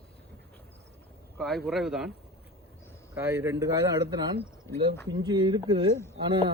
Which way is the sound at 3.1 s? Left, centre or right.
Centre.